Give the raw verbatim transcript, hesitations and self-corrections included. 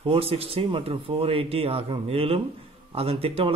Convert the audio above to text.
Four sixty மற்றும் four eighty ஆகும். மேலும் அதன் திட்ட.